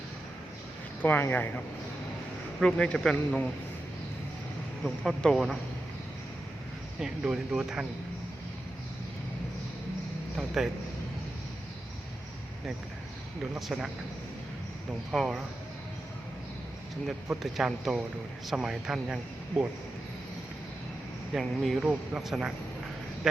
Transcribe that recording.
กว้างใหญ่ครับ รูปนี้จะเป็นหลวงพ่อโตเนาะ นี่ดูท่าน ตั้งแต่ เนี่ย ดูลักษณะ หลวงพ่อเนาะ สมเด็จพุทธจารย์โตดูสมัยท่านยังบวช ยังมีรูปลักษณะ